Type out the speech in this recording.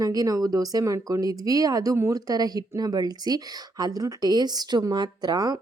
ನಾವು ದೋಸೆ ಮಾಡ್ಕೊಂಡಿದ್ವಿ. ಅದು ಮೂರು ಥರ ಹಿಟ್ಟನ್ನ ಬಳಸಿ, ಅದ್ರ ಟೇಸ್ಟ್ ಮಾತ್ರ.